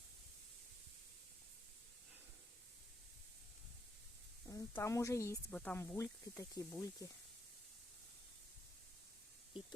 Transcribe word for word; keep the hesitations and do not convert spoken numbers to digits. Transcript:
Ну, там уже їсть, бо там бульки такі, бульки. І тут.